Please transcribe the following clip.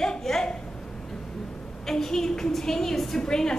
Dead yet. And he continues to bring us.